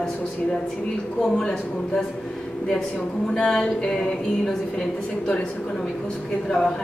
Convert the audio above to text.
Sociedad civil como las juntas de acción comunal y los diferentes sectores económicos que trabajan.